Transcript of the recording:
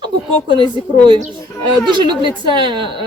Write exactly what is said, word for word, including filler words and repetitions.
Або кокони з ікрою. Е, Дуже люблять це.